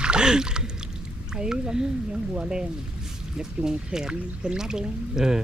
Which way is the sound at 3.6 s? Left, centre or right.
Centre.